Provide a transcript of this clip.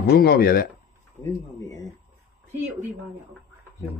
不用告别的。不用告别的。啤酒地方有。嗯。